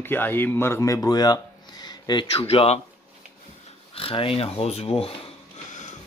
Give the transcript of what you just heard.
Ки аи мирғ меброя, чуҷа. Хайна ҳозир бо.